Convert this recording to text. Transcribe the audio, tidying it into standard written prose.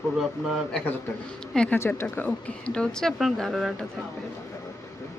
পড়বে আপনার 1000 টাকা। 1000 টাকা, ওকে। এটা হচ্ছে আপনার গারারাটা থাকবে।